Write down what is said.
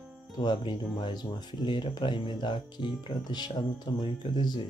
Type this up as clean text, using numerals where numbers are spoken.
Estou abrindo mais uma fileira para emendar aqui para deixar no tamanho que eu desejo.